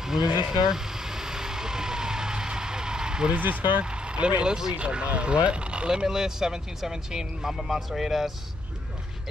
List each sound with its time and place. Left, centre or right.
0.5 s vehicle: centre
3.3 s speech: right
3.8 s speech: right
6.0 s speech: centre